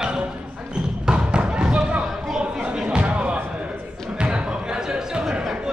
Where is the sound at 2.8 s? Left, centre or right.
Right.